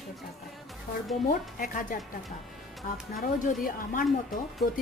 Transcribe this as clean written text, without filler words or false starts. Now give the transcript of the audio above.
টাকা, সর্বমোট 1000 টাকা। আপনারাও যদি আমার মতো প্রতি